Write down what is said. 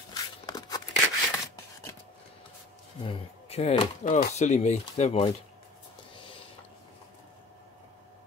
Okay, oh, silly me, never mind.